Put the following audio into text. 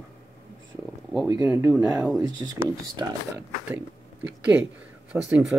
So what we're gonna do now is just going to start that thing. Okay, first thing first.